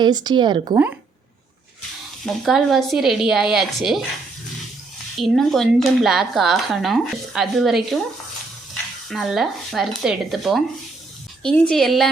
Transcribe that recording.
டேஸ்டியாக இருக்கும். முக்கால்வாசி ரெடி ஆயாச்சு. இன்னும் கொஞ்சம் பிளாக் ஆகணும். அது வரைக்கும் நல்லா வறுத்து எடுத்துப்போம். இஞ்சி எல்லாம்.